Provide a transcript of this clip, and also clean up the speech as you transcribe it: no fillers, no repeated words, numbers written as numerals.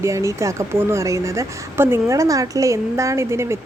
ഈ കാക്കപ്പൂ എന്ന് പറയുന്നത്. അപ്പോൾ നിങ്ങളുടെ നാട്ടിൽ എന്താണ് ഇതിന്?